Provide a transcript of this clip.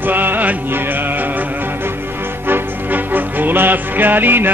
Spagna, con la scalina.